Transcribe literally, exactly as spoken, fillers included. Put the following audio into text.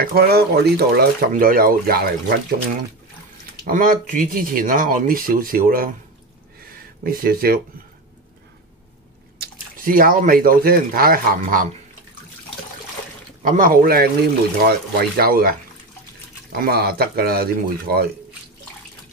大概啦，我呢度啦浸咗有廿零分鐘啦。咁啊，煮之前啦，我搣少少啦，搣少少，試下個味道先，睇下鹹唔鹹。咁啊，好靚啲梅菜，惠州嘅，咁啊得㗎啦啲梅菜。